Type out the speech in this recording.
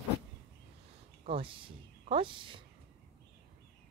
ゴシゴシ。